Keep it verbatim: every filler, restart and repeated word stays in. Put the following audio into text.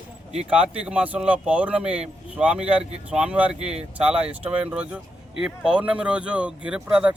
ఈ కార్తీక మాసంలో పౌర్ణమి స్వామి గారికి స్వామివారికి చాలా ఇష్టమైన రోజు. ఈ పౌర్ణమి రోజు గిరి ప్రదక్షిణ.